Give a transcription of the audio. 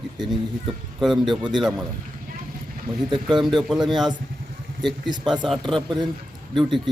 की त्यांनी इथं कळंब डेपो दिला मला. मग इथं कळंब डेपोला मी आज 31/5/18पर्यंत ड्युटी केली.